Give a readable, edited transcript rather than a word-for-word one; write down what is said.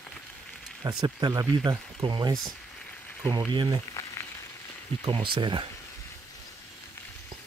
Acepta la vida como es, como viene y como será.